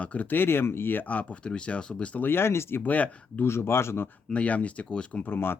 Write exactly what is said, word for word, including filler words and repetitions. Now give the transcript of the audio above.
Критерієм є: а, повторюся, особиста лояльність, і б, дуже бажано наявність якогось компромату.